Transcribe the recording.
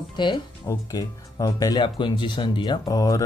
थे। ओके, पहले आपको इंजेक्शन दिया और।